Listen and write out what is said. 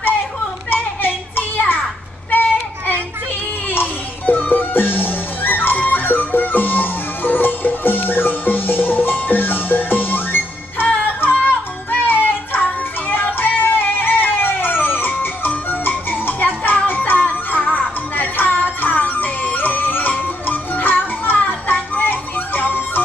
白粉买胭脂啊，买胭脂。桃花有买长小白，也到站头来炒长地，蛤蟆当过是上。